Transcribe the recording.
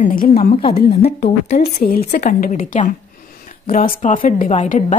ഉണ്ടെങ്കിൽ നമുക്ക് അതിൽ നിന്ന് ടോട്ടൽ സെയിൽസ് കണ്ടുപിടിക്കാം. Gross profit divided by